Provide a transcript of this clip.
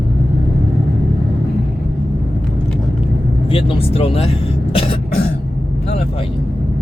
W jedną stronę. No ale fajnie.